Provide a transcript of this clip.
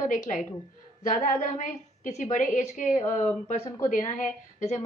और एक लाइट हो। ज़्यादा अगर हमें किसी बड़े एज के पर्सन को देना है, जैसे।